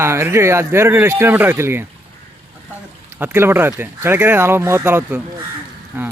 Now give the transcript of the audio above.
ಎರಡು ಎಷ್ಟು ಕಿಲೋಮೀಟ್ರ್ ಆಗುತ್ತೆ ಇಲ್ಲಿಗೆ? 10 ಕಿಲೋಮೀಟ್ರ್ ಆಗುತ್ತೆ. ಚಳ್ಳಕೆರೆ 40, 30, 40. ಹಾಂ.